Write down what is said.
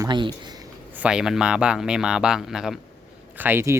ให้ ไฟมันมาบ้างไม่มาบ้างนะครับ ใครที่